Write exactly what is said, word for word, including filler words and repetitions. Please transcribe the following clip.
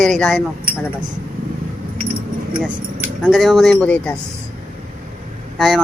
Hilahin mo, palabas. Yes. Tanggalin mo muna yung bulitas. Kaya mo.